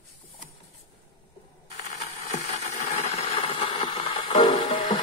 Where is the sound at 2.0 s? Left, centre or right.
Left.